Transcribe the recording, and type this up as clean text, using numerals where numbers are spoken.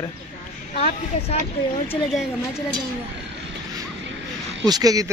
आपके साथ कोई और चला जाएगा, मैं चला जाऊंगा। उसके कितने?